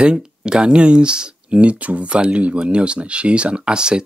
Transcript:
Then Ghanaians need to value Yvonne Nelson. She is an asset.